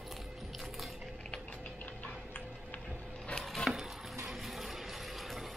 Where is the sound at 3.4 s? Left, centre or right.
Centre.